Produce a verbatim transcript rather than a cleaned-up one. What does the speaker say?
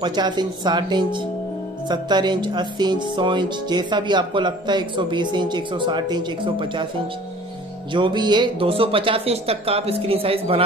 पचास इंच, साठ इंच, सत्तर इंच, अस्सी इंच, सौ इंच, जैसा भी आपको लगता है, एक सौ बीस इंच, एक सौ साठ इंच, एक सौ पचास इंच, जो भी है दो सौ पचास इंच तक का आप स्क्रीन साइज बना।